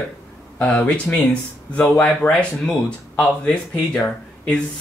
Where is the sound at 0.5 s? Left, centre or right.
Centre.